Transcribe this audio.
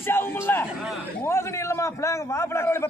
இல்ல மோகினி இல்ல மாப்பிள, மாப்பிள.